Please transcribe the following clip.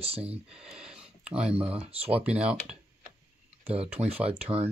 Seen. I'm swapping out the 25 turn.